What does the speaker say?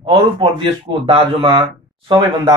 अरू प्रदेशको दाँजोमा सबैभन्दा।